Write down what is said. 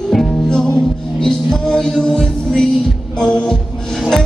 No, is are you with me? Oh.